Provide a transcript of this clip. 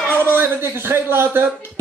Allemaal even dikke scheet laten.